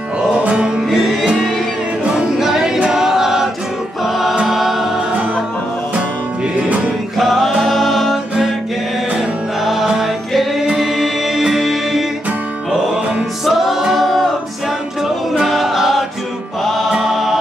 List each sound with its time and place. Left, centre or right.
0.5 s music: right
0.8 s music: centre
2.9 s choir: centre
4.0 s music: centre
4.5 s choir: centre
7.2 s music: centre
9.7 s music: centre
13.5 s music: centre
15.3 s a capella: centre
16.6 s music: centre